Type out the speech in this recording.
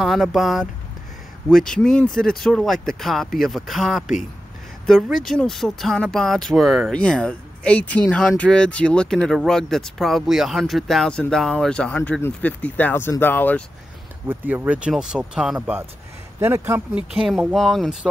Sultanabad, which means that it's sort of like the copy of a copy. The original Sultanabads were, you know, 1800s. You're looking at a rug that's probably $100,000, $150,000 with the original Sultanabads. Then a company came along and